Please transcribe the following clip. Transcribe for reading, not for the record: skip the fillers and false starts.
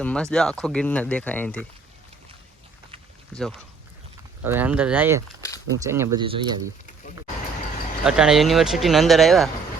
મસ્ત જો આખો ગિરનાર દેખાય અહીંથી. જો હવે અંદર જઈએ, હું છે ને બધું જોઈ આવીએ. અટાણે યુનિવર્સિટીની અંદર આવ્યા.